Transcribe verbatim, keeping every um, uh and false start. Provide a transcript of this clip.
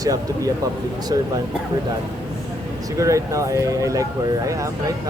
You have to be a public servant for that. Siguro right now, I, I like where I am right now.